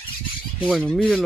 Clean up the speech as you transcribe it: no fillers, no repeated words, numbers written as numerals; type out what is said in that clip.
Bueno, miren.